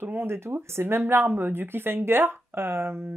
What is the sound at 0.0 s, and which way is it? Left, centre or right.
Speech, right.